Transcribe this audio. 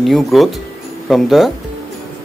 New growth from the